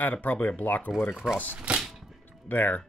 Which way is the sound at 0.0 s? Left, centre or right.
Left.